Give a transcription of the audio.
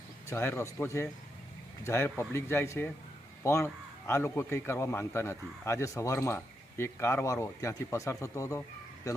જાહેર રસ્તો છે, જાહેર પબ્લિક જાય છે, પણ આ લોકો કંઈ કરવા માંગતા નથી. આજે સવારમાં એક કારવાળો ત્યાંથી પસાર થતો હતો, તેનો.